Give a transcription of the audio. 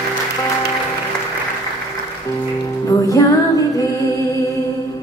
Voy a vivir.